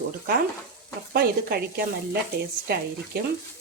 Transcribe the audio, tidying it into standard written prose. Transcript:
കൊടുക്കാം. അപ്പം ഇത് കഴിക്കാൻ നല്ല ടേസ്റ്റായിരിക്കും.